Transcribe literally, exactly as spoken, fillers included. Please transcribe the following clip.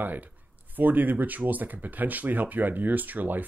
Four daily rituals that can potentially help you add years to your life.